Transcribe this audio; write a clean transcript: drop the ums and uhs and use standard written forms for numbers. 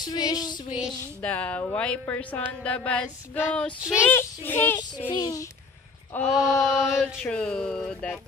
Swish, swish, the wipers on the bus go swish, swish, swish, all through the